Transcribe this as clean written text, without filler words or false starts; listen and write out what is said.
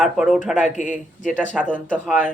তারপর ওঠার আগে যেটা সাধারণত হয়।